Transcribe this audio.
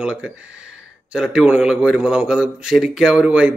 ചില ട്യൂണുകളൊക്കെ വരുമ്പോൾ നമുക്കത് ശരിക്കും ആ ഒരു വൈബ്.